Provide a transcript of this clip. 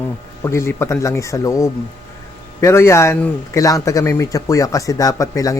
Paglilipat ng langis sa loob. Pero yan, kailangan taga may mitya po yan kasi dapat may langis.